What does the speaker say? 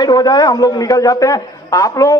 हो जाए, हम लोग निकल जाते हैं। आप लोग।